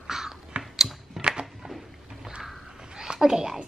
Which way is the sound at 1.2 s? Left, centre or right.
Centre.